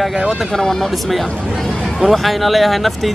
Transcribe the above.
Waddankana waa noo dhismaya. War waxayna leeyahay naftayda.